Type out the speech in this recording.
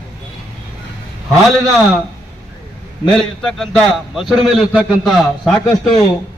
ಹಾಲಿನ ಮೇಲೆ ಇರ್ತಕ್ಕಂಥ, ಮೊಸರು ಮೇಲೆ ಇರ್ತಕ್ಕಂಥ ಸಾಕಷ್ಟು.